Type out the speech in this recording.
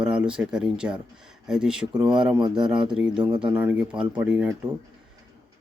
వివరాలు సేకరించారు. అయితే శుక్రవారం అర్ధరాత్రి దొంగతనానికి పాల్పడినట్టు.